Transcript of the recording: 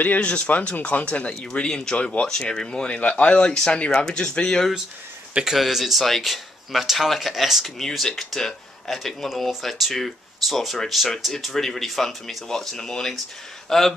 Videos, just find some content that you really enjoy watching every morning. Like, I like Sandy Ravage's videos because it's like Metallica-esque music to Epic Modern Warfare 2 Slaughterage, so it's really, really fun for me to watch in the mornings.